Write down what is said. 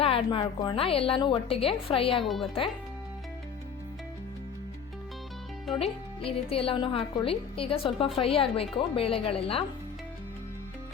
Add ಮಾಡ್ಕೊಳ್ಳೋಣ. ಎಲ್ಲನೂ ಒಟ್ಟಿಗೆ ಫ್ರೈ ಆಗೋಗುತ್ತೆ. ನೋಡಿ, ಈ ರೀತಿ ಎಲ್ಲವನ್ನು ಹಾಕ್ಕೊಳ್ಳಿ. ಈಗ ಸ್ವಲ್ಪ ಫ್ರೈ ಆಗಬೇಕು ಬೇಳೆಗಳೆಲ್ಲ.